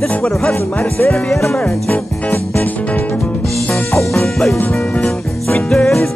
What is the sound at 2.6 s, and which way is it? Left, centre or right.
Music, left.